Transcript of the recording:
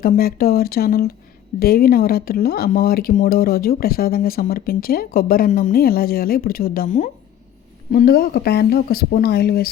Welcome back to our channel. దేవి నవరాత్రుల్లో అమ్మవారికి మూడవ రోజు ప్రసాదంగా సమర్పించే కొబ్బరన్నంని ఎలా చేయాలో ఇప్పుడు చూద్దాము. ముందుగా ఒక ప్యాన్లో ఒక స్పూన్ ఆయిల్.